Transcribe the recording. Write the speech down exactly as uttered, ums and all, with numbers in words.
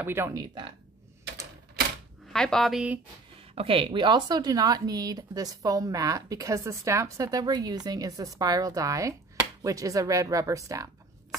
We don't need that. Hi, Bobby. Okay, we also do not need this foam mat because the stamp set that we're using is the spiral die, which is a red rubber stamp.